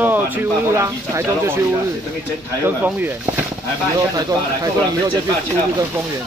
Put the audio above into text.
去乌日啦，台中就去乌日跟丰原，以后台中以后就去乌日跟丰原。